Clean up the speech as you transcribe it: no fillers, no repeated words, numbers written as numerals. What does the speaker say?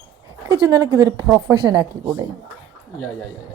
Kichu, നിനക്കിതൊരു profession ആക്കിക്കൂടെ? യാ.